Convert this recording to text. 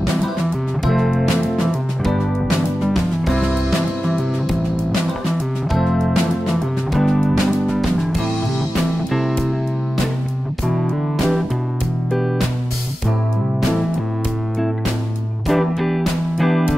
(no speech)